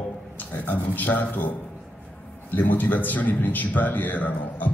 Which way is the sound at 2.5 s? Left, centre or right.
Left.